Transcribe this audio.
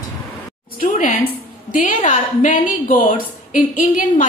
Students, there are many gods in Indian